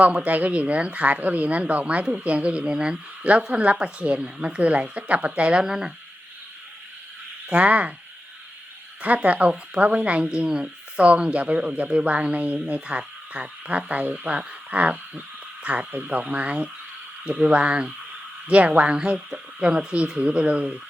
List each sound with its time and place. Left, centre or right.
0.0 s speech: right
5.6 s speech: centre
7.5 s speech: right
9.0 s speech: right